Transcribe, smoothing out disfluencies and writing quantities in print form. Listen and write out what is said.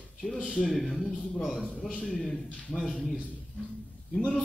Чи розширення, ми ж зібралися, розширення меж міста. І ми